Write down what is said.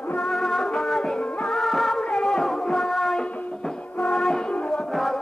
มาเล่นน้ำเร็วไว ไวพวกเรา